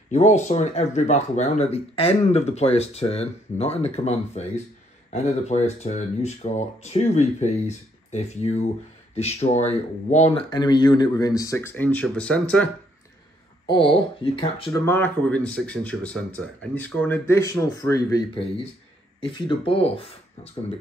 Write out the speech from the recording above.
You also, in every battle round, at the end of the player's turn, not in the command phase, end of the player's turn, you score 2 VPs if you destroy one enemy unit within 6 inch of the centre, or you capture the marker within 6 inch of the centre, and you score an additional 3 VPs if you do both. That's going to be